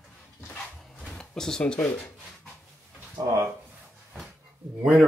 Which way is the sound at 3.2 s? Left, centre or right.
Right.